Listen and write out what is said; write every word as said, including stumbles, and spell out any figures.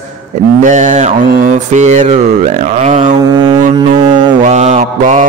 Fir'aunu wa.